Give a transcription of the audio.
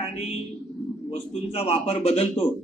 आणि वस्तूंचा वापर बदलतो.